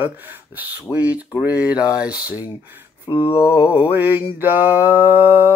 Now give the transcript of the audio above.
The sweet green icing flowing down.